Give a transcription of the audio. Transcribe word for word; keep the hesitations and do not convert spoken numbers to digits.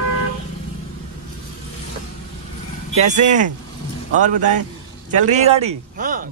कैसे हैं और बताएं, चल रही है गाड़ी? हाँ।